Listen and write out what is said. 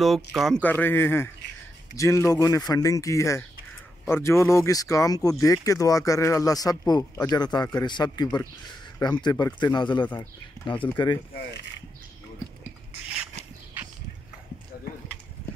लोग काम कर रहे हैं, जिन लोगों ने फंडिंग की है और जो लोग इस काम को देख के दुआ कर रहे हैं, अल्लाह सबको अजर अता करे, सबकी रहमतें बरकतें नाज़िल करे।